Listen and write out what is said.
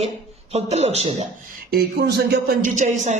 फक्त लक्ष द्या. एकूण संख्या 45 आहे.